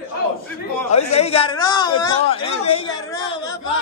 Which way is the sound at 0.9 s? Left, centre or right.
Centre.